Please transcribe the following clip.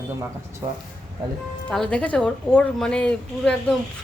একদম আকাশ ছোঁয়া। তাহলে তাহলে দেখেছো ওর মানে পুরো একদম।